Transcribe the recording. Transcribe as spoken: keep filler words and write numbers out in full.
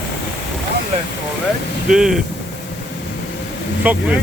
Tam lecą, leć. Ty. W szoku.